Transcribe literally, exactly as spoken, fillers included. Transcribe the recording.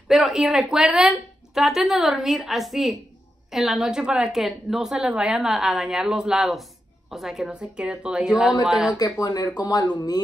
Pero, y recuerden, traten de dormir así en la noche para que no se les vayan a, a dañar los lados. O sea, que no se quede todo ahí en la Yo me tengo almohada. Que poner como aluminio.